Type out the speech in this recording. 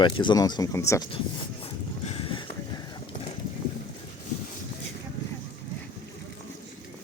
З анонсом концерту.